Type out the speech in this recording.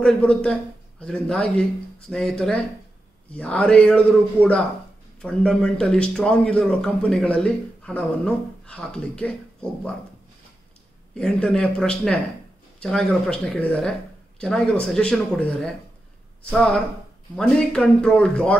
ಬರುತ್ತೆ. ಅದರಿಂದಾಗಿ ಸ್ನೇಹಿತರೆ, ಯಾರೇ ಹೇಳಿದ್ರೂ ಕೂಡ ಫಂಡಮೆಂಟಲಿ ಸ್ಟ್ರಾಂಗ್ ಇರೋ ಕಂಪನಿಗಳಲ್ಲಿ ಹಣವನ್ನು ಹಾಕಲಿಕ್ಕೆ ಹೋಗಬಾರ್ದು. ಎಂಟನೇ ಪ್ರಶ್ನೆ, ಚೆನ್ನಾಗಿರೋ ಪ್ರಶ್ನೆ ಕೇಳಿದ್ದಾರೆ, ಚೆನ್ನಾಗಿರೋ ಸಜೆಷನ್ ಕೊಟ್ಟಿದ್ದಾರೆ. Sir, money control.